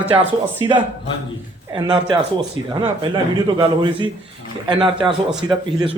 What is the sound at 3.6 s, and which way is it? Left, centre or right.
A man's voice, centre.